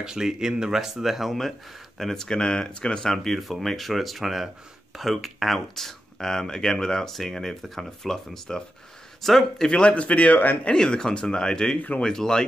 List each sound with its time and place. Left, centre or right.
0.0 s speech: centre
2.2 s speech: centre
3.1 s speech: centre
9.7 s a man's voice: left
10.7 s speech: centre